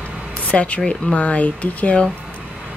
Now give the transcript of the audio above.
Saturate my decal.